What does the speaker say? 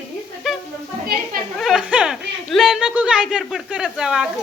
लय नको काय गडबड करत जावा अगं.